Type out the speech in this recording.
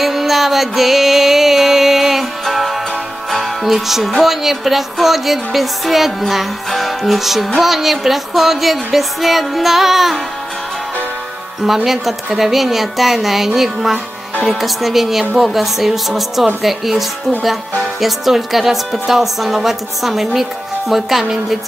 На воде. Ничего не проходит бесследно, ничего не проходит бесследно. Момент откровения, тайна энигма, прикосновение Бога, союз восторга и испуга. Я столько раз пытался, но в этот самый миг мой камень летел.